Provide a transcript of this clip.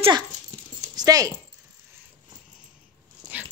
Stay.